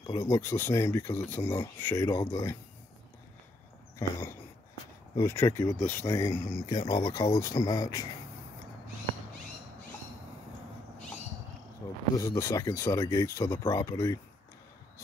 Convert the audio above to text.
But it looks the same because it's in the shade all day. Kind of, it was tricky with the stain and getting all the colors to match. So this is the second set of gates to the property.